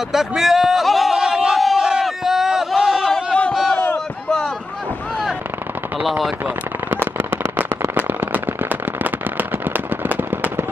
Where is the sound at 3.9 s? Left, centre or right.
Centre.